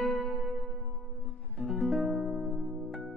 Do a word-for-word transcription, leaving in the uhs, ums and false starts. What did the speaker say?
(no speech)